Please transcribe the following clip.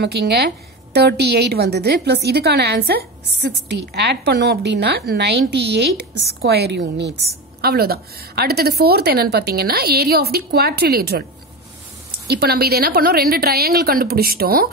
நமக்கு இங்க 38 வந்தது. பிளஸ் இதுக்கான ஆன்சர் 60. ஆட் பண்ணோம் அப்படின்னா 98 ஸ்கொயர் யூனிட்ஸ். அவ்வளவுதான். அடுத்தது ஃபோர்த் என்னன்னு பாத்தீங்கன்னா area of the quadrilateral. இப்போ நம்ம இது என்ன பண்ணோம், ரெண்டு ட்ரையாங்கிள் கண்டுபிடிச்சிட்டோம்.